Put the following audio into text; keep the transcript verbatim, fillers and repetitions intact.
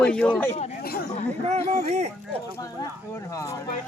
อยู่ มามาพี่